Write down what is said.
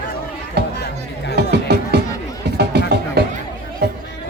ก็จะมีการแสดง สักพักหนึ่งนะ